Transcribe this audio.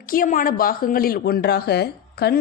முக்கியமான பாகங்களில் ஒன்றாக கண்.